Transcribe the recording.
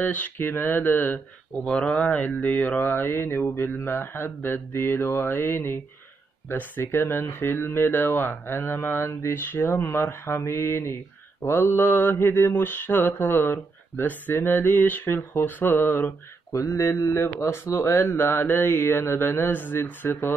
كمالة، وبراعي اللي يراعيني وبالمحبة اديله عيني. بس كمان في الملوع أنا ما عنديش ياما ارحميني. والله دي مش شطار، بس ماليش في الخسارة، كل اللي بأصله قال عليا أنا بنزل ستارة.